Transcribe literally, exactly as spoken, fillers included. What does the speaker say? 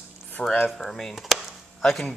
forever. I mean, I can